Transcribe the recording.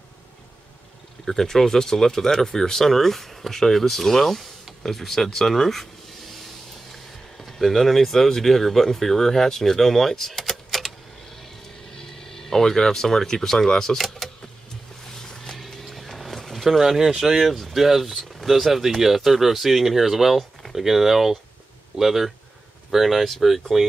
Your controls just to the left of that are for your sunroof. I'll show you this as well. There's your said sunroof. Then underneath those, you do have your button for your rear hatch and your dome lights. Always got to have somewhere to keep your sunglasses. I'll turn around here and show you. It does have the third row seating in here as well. Again, all leather. Very nice, very clean.